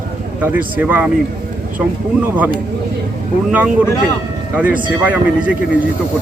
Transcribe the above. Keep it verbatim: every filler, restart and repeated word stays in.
তাদের সেবা আমি সম্পূর্ণভাবে পূর্ণাঙ্গ রূপে তাদের সেবায় আমি নিজেকে নিয়োজিত করতে।